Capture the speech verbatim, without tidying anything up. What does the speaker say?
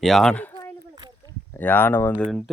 யானை யானை வந்துட்டு.